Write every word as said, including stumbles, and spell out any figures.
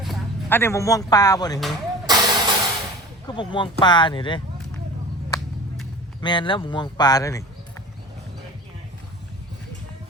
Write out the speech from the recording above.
อันนี้มะม่วงปลาบ่นี่ฮึ คือมะม่วงปลานี่เด้ แม่นแล้วมะม่วงปลาเด้อนี่